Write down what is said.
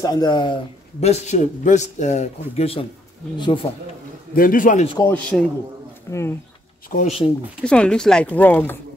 And best shape, best corrugation so far. Then this one is called shingle. It's called shingle. This one looks like rug.